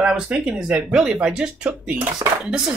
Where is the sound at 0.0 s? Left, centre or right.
Centre.